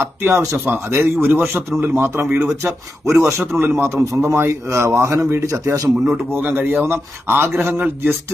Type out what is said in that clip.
അത്യാവശ്യം, അതായത് ഈ ഒരു വർഷത്തിനുള്ളിൽ മാത്രം വീട് വെച്ച, ഒരു വർഷത്തിനുള്ളിൽ മാത്രം സ്വന്തമായി വാഹനം മേടിച്ച് അത്യാവശ്യം മുന്നോട്ട് പോകാൻ കഴിയാവുന്ന ആഗ്രഹങ്ങൾ ജസ്റ്റ്.